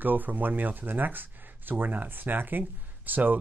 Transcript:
Go from one meal to the next, so we're not snacking. So